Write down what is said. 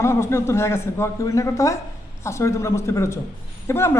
আমার প্রশ্নের উত্তর হয়ে গেছে, গড় কীভাবে নির্ণয় করতে হয় আশা করি তোমরা বুঝতে পেরেছো। এবার আমরা